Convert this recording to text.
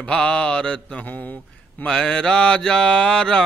भारत हूँ, मैं राजा।